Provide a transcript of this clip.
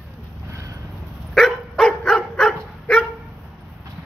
(no speech)